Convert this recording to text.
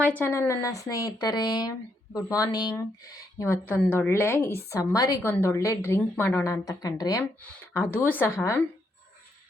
My channel ನನ್ನ ಸ್ನೇಹಿತರೆ, good morning. ಇವತ್ತೊಂದೊಳ್ಳೆ ಈ ಸಮ್ಮರಿಗೊಂದೊಳ್ಳೆ ಡ್ರಿಂಕ್ ಮಾಡೋಣ ಅಂತ ಕಂಡ್ರೆ, ಅದೂ ಸಹ.